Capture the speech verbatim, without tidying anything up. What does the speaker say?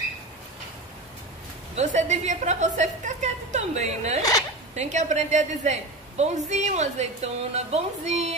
Você devia pra você ficar quieto também, né? Tem que aprender a dizer bonzinho, azeitona, bonzinho.